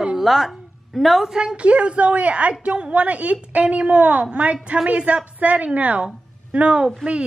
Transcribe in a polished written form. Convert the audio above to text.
A lot. No, thank you, Zoe. I don't want to eat anymore. My tummy is upsetting now. No, please.